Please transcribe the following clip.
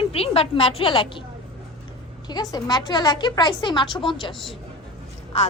Print, but material একই, ঠিক আছে? ম্যাটেরিয়াল একই, প্রাইস সেম, 850।